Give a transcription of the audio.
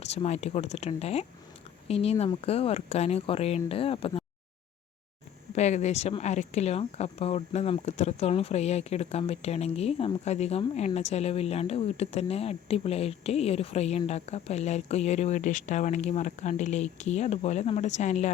കുറച്ച് മാറ്റി കൊടുത്തിട്ടുണ്ട്. ഇനി നമുക്ക് വറുക്കാൻ കുറേയുണ്ട്. അപ്പോൾ ഏകദേശം 1/2 കിലോ കപ്പ കൊണ്ട് നമുക്ക് ഇത്രത്തോളം ഫ്രൈ ആക്കി എടുക്കാൻ പറ്റുകയാണെങ്കിൽ നമുക്കധികം എണ്ണ ചിലവില്ലാണ്ട് വീട്ടിൽ തന്നെ അടിപൊളിയായിട്ട് ഈ ഒരു ഫ്രൈ ഉണ്ടാക്കാം. അപ്പോൾ എല്ലാവർക്കും ഈ ഒരു വീഡിയോ ഇഷ്ടമാവണമെങ്കിൽ മറക്കാണ്ട് ലൈക്ക് ചെയ്യുക. അതുപോലെ നമ്മുടെ ചാനൽ.